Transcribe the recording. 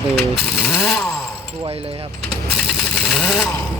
ซวยเลยครับ